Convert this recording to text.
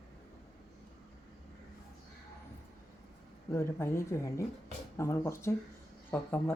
ഇതൊരു ഭംഗിക്ക് വേണ്ടി നമ്മൾ കുറച്ച് കൊക്കമ്പർ.